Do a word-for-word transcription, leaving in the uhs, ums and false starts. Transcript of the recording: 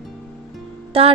তার।